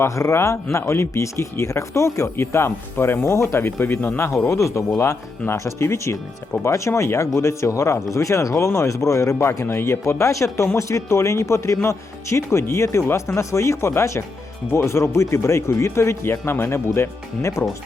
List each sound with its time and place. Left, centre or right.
0.0 s speech: left
4.4 s speech: left
10.0 s speech: left